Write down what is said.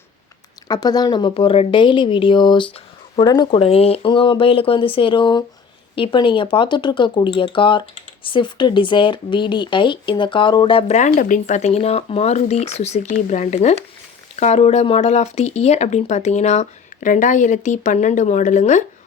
அப்போ தான் நம்ம போடுற டெய்லி வீடியோஸ் உடனுக்குடனே உங்கள் மொபைலுக்கு வந்து சேரும். இப்போ நீங்கள் பார்த்துட்ருக்கக்கூடிய car Swift desire VDI. இந்த காரோட பிராண்ட் அப்படின்னு பார்த்தீங்கன்னா மாருதி சுசுகி பிராண்டுங்க. காரோட model of the year அப்படின்னு பார்த்தீங்கன்னா 2012 மாடலுங்க.